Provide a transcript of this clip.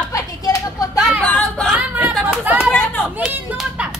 Pues, ¿qué quieren apostar? Vamos a apostar. Minuta.